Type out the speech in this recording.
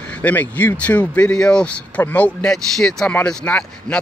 They make YouTube videos promoting that shit, talking about it's not nothing.